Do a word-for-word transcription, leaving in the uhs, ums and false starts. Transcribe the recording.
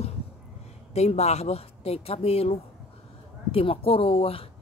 Tem barba, tem cabelo, tem uma coroa.